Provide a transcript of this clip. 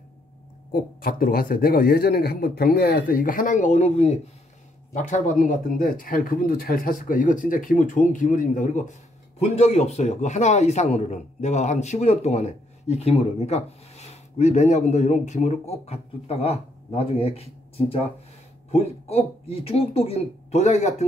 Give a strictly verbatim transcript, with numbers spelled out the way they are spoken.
꼭 갖도록 하세요. 내가 예전에 한번 경매에서 이거 하나인가 어느 분이 낙찰받는 것 같은데 잘 그분도 잘 샀을 거예요. 이거 진짜 기물 좋은 기물입니다. 그리고 본 적이 없어요. 그 하나 이상으로는 내가 한 십오 년 동안에 이 기물을. 그러니까 우리 매니아분들 이런 기물을 꼭 갖뒀다가 나중에 기, 진짜 꼭 이 중국 도기, 도자기 같은.